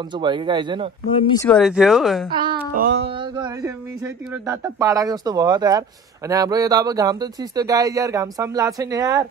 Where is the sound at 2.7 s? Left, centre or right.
Right.